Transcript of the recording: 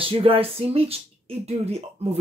You guys see me do the movie.